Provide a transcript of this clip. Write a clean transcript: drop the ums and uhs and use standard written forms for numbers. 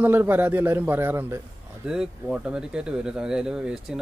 എന്നുള്ളൊരു പരാതി എല്ലാവരും പറയാറുണ്ട്. അത് ഓട്ടോമാറ്റിക്കായിട്ട് വരും. അതിൽ വേസ്റ്റ്.